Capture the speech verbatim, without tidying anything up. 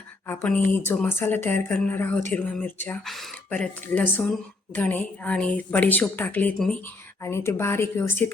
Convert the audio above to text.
आपण ही जो मसाला तयार करणार आहोत, हिरव्या मिरच्या, परत लसूण, धणे आणि बडीशोप टाकलीत मी आणि ते बारीक व्यवस्थित.